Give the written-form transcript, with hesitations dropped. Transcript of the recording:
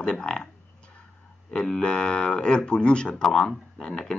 يعني. ال air pollution طبعا، لأنك.